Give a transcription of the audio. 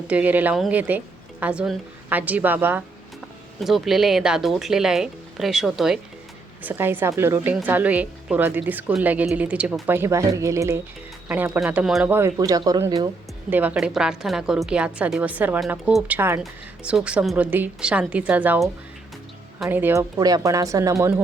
वगैरे लावून घेते. अजून आजी बाबा झोपलेले आहे, दादू उठलेला आहे, फ्रेश होतो आहे. असं काहीसं आपलं रुटीन चालू आहे. पूर्वा दिदी स्कूलला गेलेली, तिचे पप्पाही बाहेर गेलेले. आणि आपण आता मनोभावे पूजा करून घेऊ, देवाकडे प्रार्थना करू की आजचा दिवस सर्वांना खूप छान सुख समृद्धी शांतीचा जावो आणि देवापुढे आपण असं नमन हो.